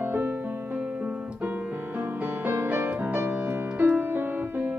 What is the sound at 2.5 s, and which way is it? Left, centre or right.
Music, right.